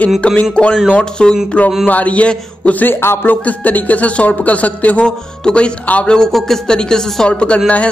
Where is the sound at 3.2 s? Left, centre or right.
Left.